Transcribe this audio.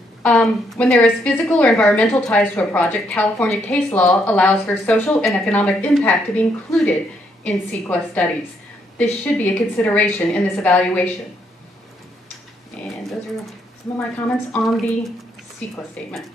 When there is physical or environmental ties to a project, California case law allows for social and economic impact to be included in CEQA studies. This should be a consideration in this evaluation. And those are some of my comments on the CEQA statement.